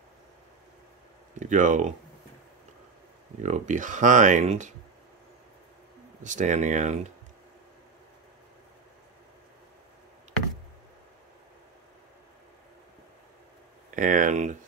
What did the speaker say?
You go behind the standing end and